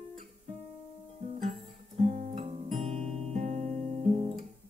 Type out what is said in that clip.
(no speech)